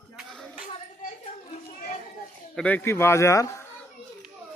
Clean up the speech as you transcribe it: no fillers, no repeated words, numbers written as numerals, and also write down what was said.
এটা একটি বাজার।